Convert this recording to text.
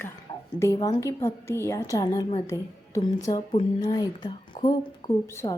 देवांगी भक्ती या चॅनलमध्ये तुमचं पुन्हा एकदा खूप खूप स्वागत.